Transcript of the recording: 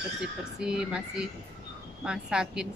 Bersih-bersih, masih masakin.